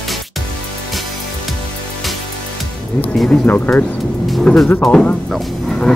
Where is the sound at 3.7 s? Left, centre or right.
Left.